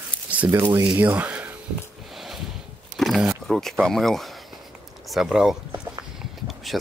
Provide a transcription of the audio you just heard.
Соберу ее. Руки помыл, собрал. Сейчас.